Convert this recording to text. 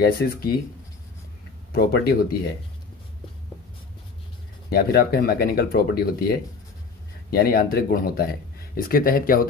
Gases की property होती है या फिर आपके मैकेनिकल प्रॉपर्टी होती है, यानी यांत्रिक गुण होता है। इसके तहत क्या होता